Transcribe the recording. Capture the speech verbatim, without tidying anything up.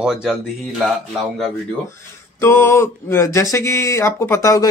बहुत जल्द ही ला, लाऊंगा वीडियो। तो जैसे कि आपको पता होगा।